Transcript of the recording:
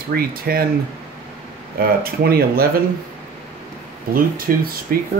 310 2011 Bluetooth speaker.